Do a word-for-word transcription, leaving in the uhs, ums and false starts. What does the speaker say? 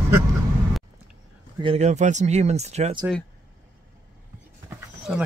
We're gonna go and find some humans to chat to. Sound like